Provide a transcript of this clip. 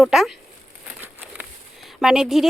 ওটা মানে ধীরে।